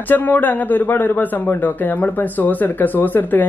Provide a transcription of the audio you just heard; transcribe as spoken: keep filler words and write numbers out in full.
Picture mode, അങ്ങനത്തെ ഒരുപാട് ഒരുപാട് സംഭവം ഉണ്ട്. ഓക്കെ, നമ്മളിപ്പം സോസ് എടുക്കുക. സോസ് എടുത്ത് കഴിഞ്ഞാൽ.